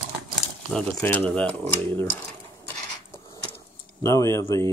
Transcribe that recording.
Not a fan of that one either. Now we have a